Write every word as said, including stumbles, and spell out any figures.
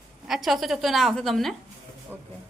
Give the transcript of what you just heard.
આ છસો છસો ના આવશે તમને. ઓકે.